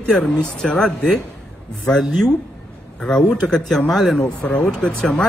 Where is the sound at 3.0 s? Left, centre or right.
Centre.